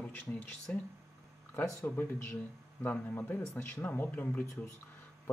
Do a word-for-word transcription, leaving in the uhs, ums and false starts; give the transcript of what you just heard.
Наручные часы Casio Baby G. Данная модель оснащена модулем Bluetooth.